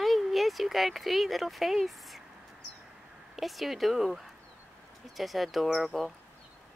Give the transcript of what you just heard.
Yes, you got a sweet little face. Yes, you do. It's just adorable.